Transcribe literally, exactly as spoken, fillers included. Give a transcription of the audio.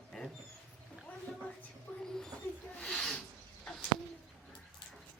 Eh?